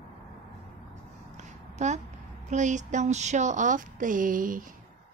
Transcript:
But please don't show off the.